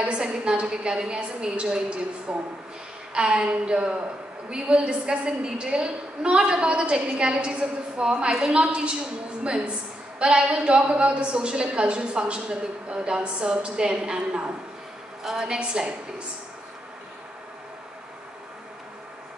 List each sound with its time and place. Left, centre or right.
0.0 s a woman's voice: centre
10.1 s a woman's voice: centre